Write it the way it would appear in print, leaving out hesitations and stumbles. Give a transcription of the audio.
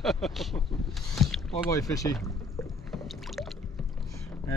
Bye bye, fishy.